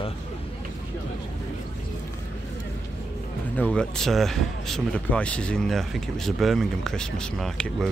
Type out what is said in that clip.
I know that some of the prices in, I think it was the Birmingham Christmas market, were